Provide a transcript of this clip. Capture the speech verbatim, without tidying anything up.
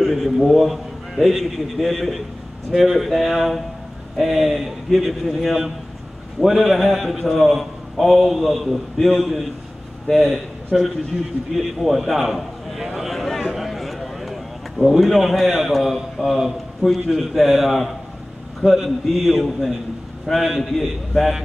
Anymore. They can condemn it, tear it down, and give it to him. Whatever happened to all of the buildings that churches used to get for a dollar? Well, we don't have uh, uh, preachers that are cutting deals and trying to get back.